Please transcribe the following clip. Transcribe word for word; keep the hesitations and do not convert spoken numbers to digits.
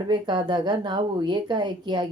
ಮಾಡಬೇಕಾದಾಗ ನಾವು ಏಕಾಏಕಿಯಾಗಿ.